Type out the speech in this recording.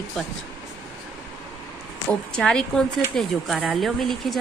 पत्र। औपचारिक कौन से होते हैं? जो कार्यालयों में लिखे जाते।